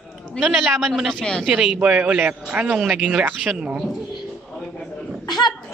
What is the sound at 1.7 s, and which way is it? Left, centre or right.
A man's voice, right.